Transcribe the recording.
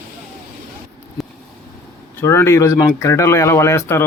చూడండి, ఈరోజు మనం కెరటాల్లో ఎలా వలేస్తారో.